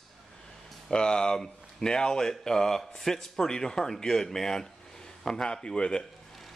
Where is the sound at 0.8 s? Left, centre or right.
Left.